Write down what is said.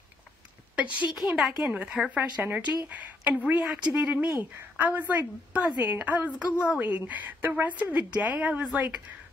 But she came back in with her fresh energy and reactivated me. I was like buzzing. I was glowing. The rest of the day, I was like